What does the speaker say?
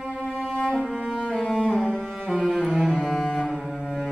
(no speech)